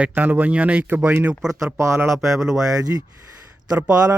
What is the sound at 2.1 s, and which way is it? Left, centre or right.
Speech, centre.